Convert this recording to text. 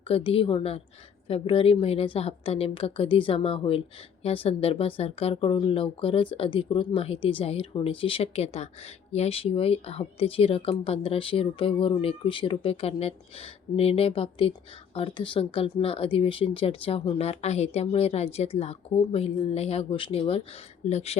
कधी होणार? फेब्रुवारी महिन्याचा हप्ता नेमका कधी जमा होईल, या संदर्भात सरकारकडून लवकरच अधिकृत माहिती जाहीर होण्याची शक्यता. याशिवाय हप्त्याची रक्कम 1500 रुपये वरून 2100 रुपये करण्याच्या निर्णयाबाबत अर्थसंकल्प अधिवेशनात चर्चा होणार आहे. त्यामुळे राज्यात लाखो महिलांना ह्या घोषणेवर लक्ष.